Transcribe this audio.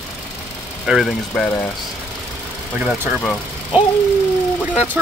Everything is badass. Look at that turbo. Oh, look at that turbo.